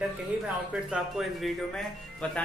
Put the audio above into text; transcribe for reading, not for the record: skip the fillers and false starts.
के ही मैं आउटफिट्स आपको इस वीडियो में बताने।